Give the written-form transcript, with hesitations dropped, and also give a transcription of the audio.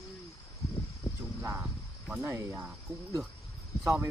Nói chung là món này cũng được so với.